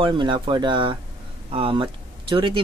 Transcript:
Formula for the maturity.